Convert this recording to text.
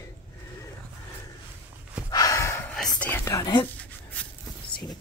I stand on it. See what